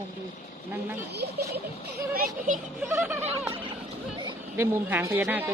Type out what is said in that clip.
นั่งนั่ง ได้มุมหางพญานาค.